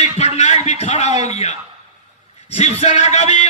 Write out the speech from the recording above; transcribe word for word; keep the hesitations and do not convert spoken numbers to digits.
पटनायक भी खड़ा हो गया, शिवसेना का भी।